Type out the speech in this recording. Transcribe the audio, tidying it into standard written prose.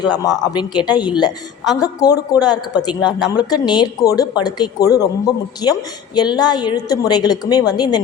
அப்படின்னு கேட்டால் இல்லை. அங்கே கோடு கோடாக இருக்குது பார்த்தீங்களா? நம்மளுக்கு நேர்கோடு படுக்கை கோடு ரொம்ப முக்கியம். எல்லா எழுத்து முறைகளுக்குமே வந்து இந்த.